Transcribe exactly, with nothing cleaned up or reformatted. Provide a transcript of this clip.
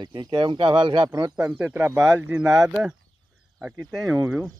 Quem quer um cavalo já pronto para não ter trabalho de nada, aqui tem um, viu?